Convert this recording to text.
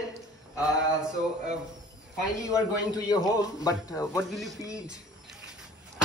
So finally you are going to your home, but what will you feed?